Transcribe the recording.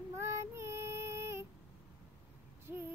Money.